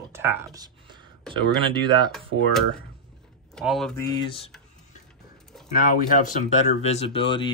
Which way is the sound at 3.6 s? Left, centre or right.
Centre.